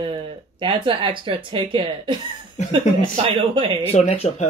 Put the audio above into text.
That's an extra ticket, by the way. So an extra